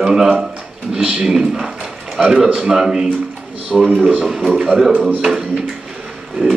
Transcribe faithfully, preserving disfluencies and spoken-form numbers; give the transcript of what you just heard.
ような地震、あるいは津波、そういう予測、あるいは分析。